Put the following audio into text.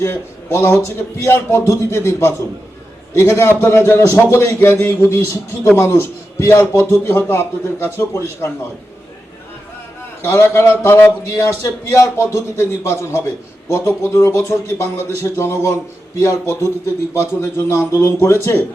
যে বলা হচ্ছে যে পিআর পদ্ধতিতে নির্বাচন, এখানে আপনারা যারা সকলেই জ্ঞানী গুণী শিক্ষিত মানুষ, পিআর পদ্ধতি হয়তো আপনাদের কাছেও পরিষ্কার নয়। কারা কারা তারা নিয়ে আসছে পিআর পদ্ধতিতে নির্বাচন হবে। গত 15 বছর কি বাংলাদেশের জনগণ পিআর পদ্ধতিতে নির্বাচনের জন্য আন্দোলন করেছে?